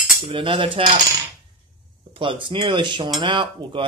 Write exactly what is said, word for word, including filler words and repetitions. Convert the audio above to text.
Give it another tap. The plug's nearly shorn out. We'll go